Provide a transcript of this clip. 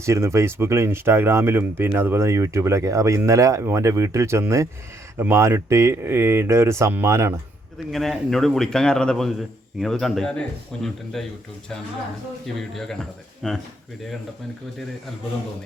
ഫേസ്ബുക്കിലും ഇൻസ്റ്റാഗ്രാമിലും പിന്നെ അതുപോലെ തന്നെ യൂട്യൂബിലൊക്കെ. അപ്പോൾ ഇന്നലെ മോന്റെ വീട്ടിൽ ചെന്ന് മാനുട്ടിയുടെ ഒരു സമ്മാനമാണ്. ഇതിങ്ങനെ എന്നോട് വിളിക്കാൻ കാരണം എന്താ നിങ്ങൾക്ക് ഇങ്ങനെ കണ്ട്? ഞാൻ കുഞ്ഞുട്ടന്റെ യൂട്യൂബ് ചാനലിലാണ് ഈ വീഡിയോ കണ്ടത്. വീഡിയോ കണ്ടപ്പോൾ എനിക്ക് വലിയൊരു അത്ഭുതം തോന്നി.